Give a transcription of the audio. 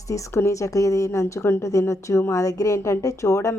తీసుకుని చక్కగా ఇది నంచుకుంటూ తినొచ్చు. మా దగ్గర ఏంటంటే చూడ.